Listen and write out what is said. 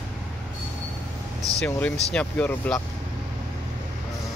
Tapos yung rims niya pure black.